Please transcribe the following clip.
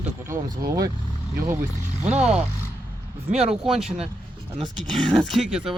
Так от вам з голови його вистачить. Воно в міру кончене, наскільки це.